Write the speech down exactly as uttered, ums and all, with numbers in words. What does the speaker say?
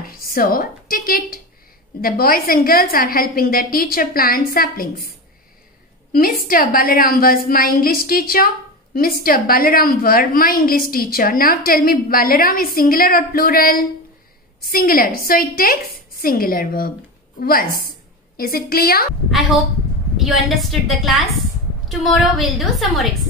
So, tick it. The boys and girls are helping their teacher plant saplings. Mister Balaram was my English teacher. Mister Balaram were my English teacher. Now tell me, Balaram is singular or plural? Singular. So it takes singular verb. Was. Is it clear? I hope you understood the class. Tomorrow we'll do some more exercise.